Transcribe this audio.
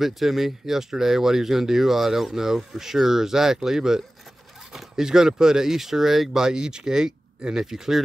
Bit to me yesterday what he was going to do. I don't know for sure exactly, but he's going to put an Easter egg by each gate, and if you clear